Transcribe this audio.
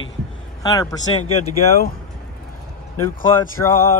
100% good to go. New clutch rod,